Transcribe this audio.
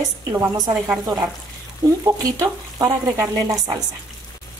Lo vamos a dejar dorar un poquito para agregarle la salsa.